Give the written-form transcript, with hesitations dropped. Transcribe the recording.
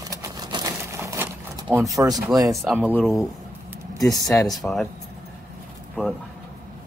On first glance, I'm a little dissatisfied, but.